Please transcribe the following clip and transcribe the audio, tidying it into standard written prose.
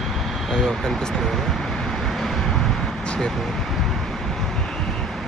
అది కనిపిస్తుంది కదా చెరువు.